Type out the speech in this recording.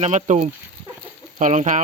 นะมะตูม ถอดรองเท้า